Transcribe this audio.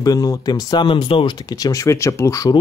Тим самим, знову ж таки, чим швидше плуг шурує,